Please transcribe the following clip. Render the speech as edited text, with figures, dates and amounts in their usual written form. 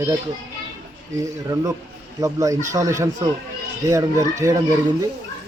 మెదక్ ఈ రెండు క్లబ్ల ఇన్స్టాలేషన్స్ చేయడం జరిగింది.